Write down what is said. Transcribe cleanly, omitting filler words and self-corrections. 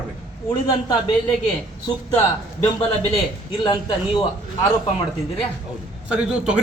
ಉಳಿದಂಥ ಬೆಲೆಗೆ ಸೂಕ್ತ ಬೆಂಬಲ ಬೆಲೆ ಇಲ್ಲ ಅಂತ ನೀವು ಆರೋಪ ಮಾಡ್ತಿದ್ದೀರಾ? ಹೌದು ಸರ್, ಇದು ತೊಗರಿ.